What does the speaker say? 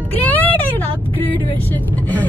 Upgrade version.